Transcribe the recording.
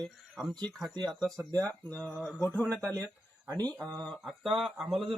आमची खाते आता सध्या गोठवण्यात आली आहेत आणि आता आम्हाला जर.